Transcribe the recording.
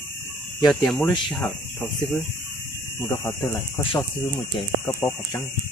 Yog tias muaj lub sij hawm thaum xib fwb mus rau qhov twg lawm koj soj xib fwb mus ces koj paub qhov tseeb.